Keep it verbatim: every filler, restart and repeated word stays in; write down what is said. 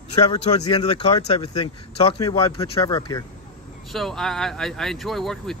Trevor towards the end of the card type of thing. Talk to me why I put Trevor up here. So I, I, I enjoy working with